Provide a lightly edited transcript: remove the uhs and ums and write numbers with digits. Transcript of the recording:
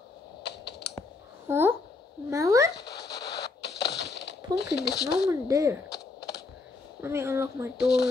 Huh? Melon? Pumpkin, there's no one there. Let me unlock my door.